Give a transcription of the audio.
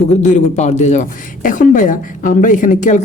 দুইয়ের উপর পাওয়ার দিয়ে যাওয়া। এখন ভাইয়া আমরা এখানে।